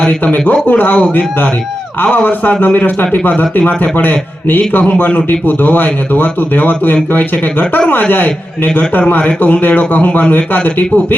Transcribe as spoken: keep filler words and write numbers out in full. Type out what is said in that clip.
તમે ગોકુળ આવો ગિરધારી. આવા વરસાદ અમીરસના ટીપા ધરતી માથે પડે ને ઈ કહુંબાનું ટીપું ધોવાય ને ધોવાતું ધોવાતું એમ કહેવાય છે કે ગટરમાં જાય ને ગટરમાં રહેતો ઉંદેડો કહુંબાનું એકાદ ટીપું પી.